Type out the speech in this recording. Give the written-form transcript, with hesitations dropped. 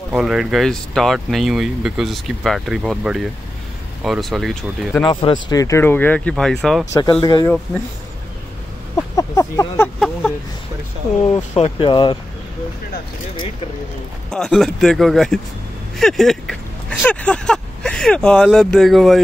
Alright guys, start नहीं हुई because उसकी बैटरी बहुत बड़ी है और उस वाले की छोटी है। इतना फ्रस्ट्रेटेड हो गया कि भाई साहब शक्ल दिखाई हो अपनी। ओ फक यार, हालत देखो गाइस, एक हालत देखो भाई।